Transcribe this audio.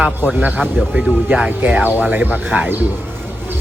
พลนะครับ เดี๋ยวไปดูยายแกเอาอะไรมาขายดู